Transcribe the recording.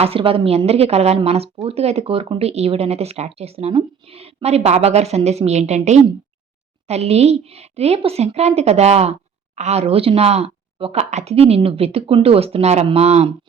ఆశీర్వాదం మీ అందరికీ కలగాలని మనస్ఫూర్తిగా అయితే కోరుకుంటూ ఈ వీడియోని అయితే స్టార్ట్ చేస్తున్నాను. మరి బాబాగారి సందేశం ఏంటంటే, తల్లి రేపు సంక్రాంతి కదా, ఆ రోజున ఒక అతిథి నిన్ను వెతుక్కుంటూ వస్తున్నారమ్మా.